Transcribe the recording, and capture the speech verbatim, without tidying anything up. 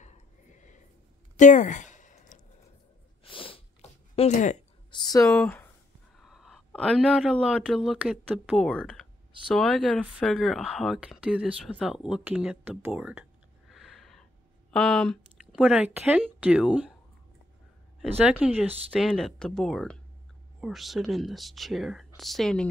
There. Okay, so I'm not allowed to look at the board. So I gotta figure out how I can do this without looking at the board. Um, what I can do is I can just stand at the board or sit in this chair. Standing.